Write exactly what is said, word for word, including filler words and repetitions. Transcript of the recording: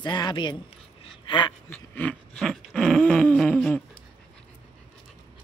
在那边啊，嗯嗯嗯嗯嗯。